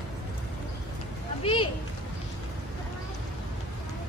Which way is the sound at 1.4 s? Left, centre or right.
Centre.